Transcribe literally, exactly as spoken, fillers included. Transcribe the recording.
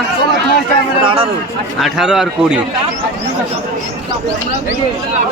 আঠারো আর কুড়ি।